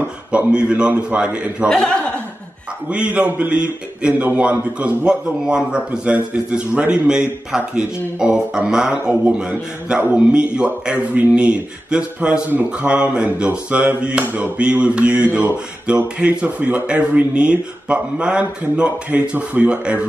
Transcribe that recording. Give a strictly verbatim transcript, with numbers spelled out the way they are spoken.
But moving on before I get in trouble. We don't believe in the one because what the one represents is this ready-made package mm. of a man or woman mm. that will meet your every need. This person will come and they'll serve you, they'll be with you, mm. they'll, they'll cater for your every need, but man cannot cater for your every